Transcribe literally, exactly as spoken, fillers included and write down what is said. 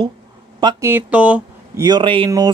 Paquito, Uranus.